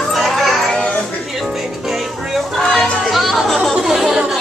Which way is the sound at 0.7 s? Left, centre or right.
Left.